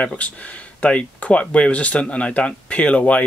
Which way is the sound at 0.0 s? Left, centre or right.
Left.